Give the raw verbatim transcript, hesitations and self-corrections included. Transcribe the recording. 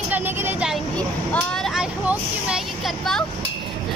करने के लिए जाएंगी और I hope कि मैं ये कर पाऊँ।